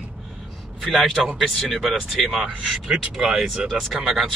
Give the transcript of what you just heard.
Vielleicht auch ein bisschen über das Thema Spritpreise. Das kann man ganz